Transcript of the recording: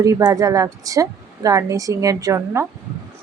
ভাজা লাগছে গার্নিশিং এর জন্য।